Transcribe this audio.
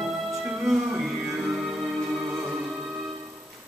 To you.